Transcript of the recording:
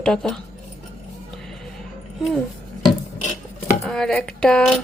টাকা। আর একটা।